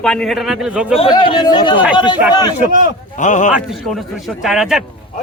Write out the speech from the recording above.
পানি হেঁটে না দিলে ঝকঝক করবে। 3700, 3800, 3800, 3900, 4000।